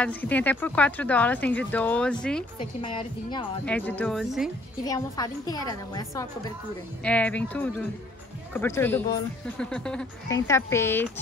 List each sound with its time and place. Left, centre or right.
0.0 s speech: centre
2.6 s speech: centre
4.8 s speech: centre